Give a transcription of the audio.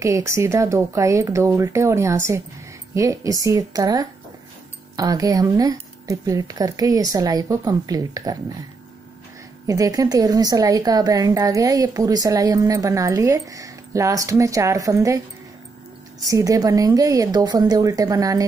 एक सीधा, दो का एक, दो उल्टे, और यहाँ से ये इसी तरह आगे हमने रिपीट करके ये सिलाई को कंप्लीट करना है। ये देखें 13वीं सिलाई का अब एंड आ गया। ये पूरी सिलाई हमने बना ली है। लास्ट में 4 फंदे सीधे बनेंगे, ये 2 फंदे उल्टे बनाने।